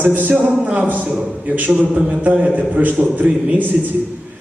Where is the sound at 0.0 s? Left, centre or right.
Right.